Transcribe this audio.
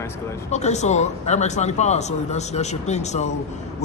Max collection. Okay, so Air Max 95, so that's your thing. So.